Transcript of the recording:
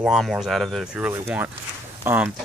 Lawnmowers out of it if you really want.